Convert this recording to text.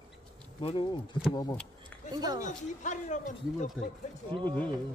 맞아. 자꾸 놔봐. 당겨. 뒤집어 돼.